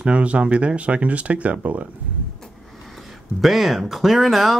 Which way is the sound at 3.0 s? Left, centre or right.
Centre.